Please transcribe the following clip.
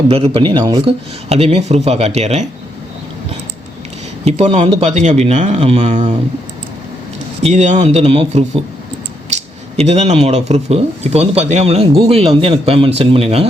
Blur பண்ணி நான் உங்களுக்கு அதையுமே ப்ரூஃபாக காட்டிடுறேன். இப்போ நான் வந்து பார்த்தீங்க அப்படின்னா நம்ம இதுதான் வந்து நம்ம ப்ரூஃபு, இதுதான் நம்மளோட ப்ரூஃபு. இப்போ வந்து பார்த்தீங்க அப்படின்னா கூகுளில் வந்து எனக்கு பேமெண்ட் சென்ட் பண்ணியிருக்காங்க.